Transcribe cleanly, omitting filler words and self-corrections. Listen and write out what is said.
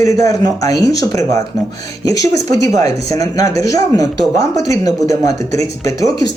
Солідарну, а іншу приватну. Якщо ви сподіваєтеся на державну, то вам потрібно буде мати 35 років.